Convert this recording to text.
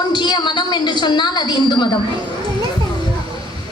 தோன்றிய மதம் என்று சொன்னால் அது இந்து மதம்.